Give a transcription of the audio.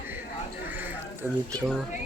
તો મિત્રો.